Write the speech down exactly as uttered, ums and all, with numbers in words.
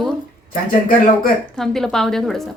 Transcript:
छान छान कर लवकर. थांब, तिला पाव द्या थोडासा.